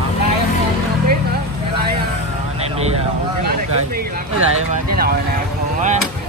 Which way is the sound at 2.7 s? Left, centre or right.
Centre.